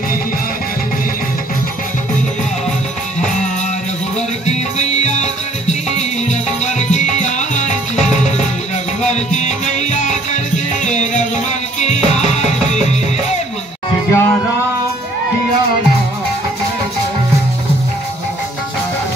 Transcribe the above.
रघुवर की मैया करती रघुवर की आरती, रघुवर की मैया करती रघुवर की आरती। सिया राम सिया राम।